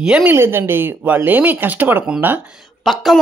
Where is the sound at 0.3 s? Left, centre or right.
Right.